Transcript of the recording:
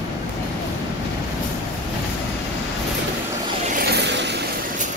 (no speech)